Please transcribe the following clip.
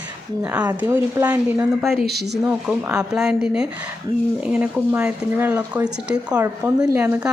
ആദ്യം ഒരു പ്ലാന്റിനൊന്ന് പരീക്ഷിച്ച് നോക്കും. ആ പ്ലാന്റിന് ഇങ്ങനെ കുമ്മായത്തിന് വെള്ളമൊക്കെ ഒഴിച്ചിട്ട് കുഴപ്പമൊന്നുമില്ല എന്ന്.